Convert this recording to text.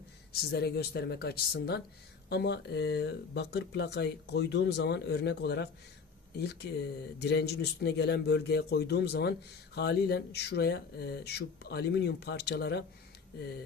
Sizlere göstermek açısından. Ama bakır plakayı koyduğum zaman, örnek olarak ilk direncin üstüne gelen bölgeye koyduğum zaman haliyle şuraya şu alüminyum parçalara.